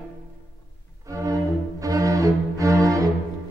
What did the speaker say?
(no speech)